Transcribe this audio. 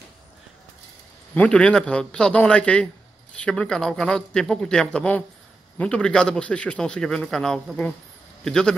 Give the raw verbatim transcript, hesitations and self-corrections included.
Muito lindo, né, pessoal? Pessoal, dá um like aí. Se inscreva no canal. O canal tem pouco tempo, tá bom? Muito obrigado a vocês que estão se inscrevendo no canal, tá bom? Que Deus abençoe.